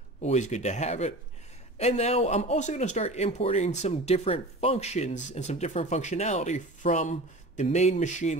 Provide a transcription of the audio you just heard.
Always good to have it. And now I'm also going to start importing some different functions and some different functionality from the main machine.